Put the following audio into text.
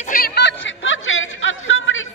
See much footage of somebody's.